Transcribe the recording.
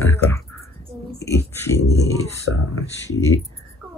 あれか。1、2、3、4。